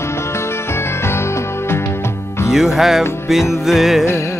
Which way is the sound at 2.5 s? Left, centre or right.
Centre.